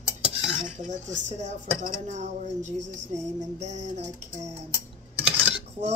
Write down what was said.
I have to let this sit out for about an hour in Jesus' name, and then I can close.